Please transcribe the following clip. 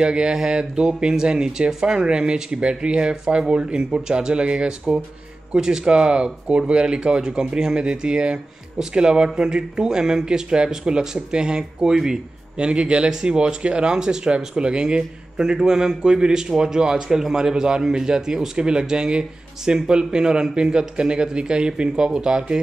गया है। दो पिन्स हैं नीचे, 500 mAh की बैटरी है, 5 volt input charger लगेगा इसको। कुछ इसका कोड वगैरह लिखा हुआ है जो कंपनी हमें देती है। उसके अलावा 22 mm के स्ट्रैप इसको लग सकते हैं कोई भी, यानी कि गैलेक्सी वॉच के आराम से स्ट्रैप इसको लगेंगे। 22 mm कोई भी रिस्ट वॉच जो आजकल हमारे बाज़ार में मिल जाती है उसके भी लग जाएंगे। सिंपल पिन और अनपिन का करने का तरीका है, ये पिन को आप उतार के।